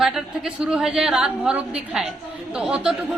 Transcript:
6টার থেকে শুরু হয়ে যায়, রাত ভর অব্দি খায়। তো অতটুকু।